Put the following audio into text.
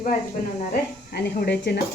भाजी बनवणार आहे आणि हुड्याचे ना.